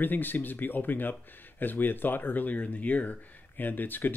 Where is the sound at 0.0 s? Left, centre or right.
Left.